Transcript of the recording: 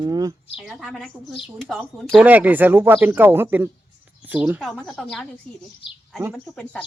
ม ให้แนวทางมาในกลุ่มคือ 02 03 ตัวแรกนี่สรุปว่าเป็น 9 หรือเป็น 0 เก้ามันก็ต้องยาวจังซี่ดิ อันนี้มันคือเป็นสัน